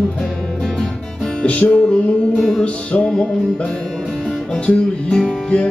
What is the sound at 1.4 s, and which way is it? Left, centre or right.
Music, left.